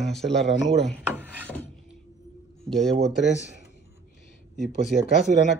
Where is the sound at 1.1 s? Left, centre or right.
Centre.